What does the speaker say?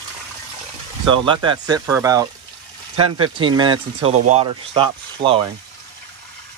So let that sit for about 10-15 minutes until the water stops flowing.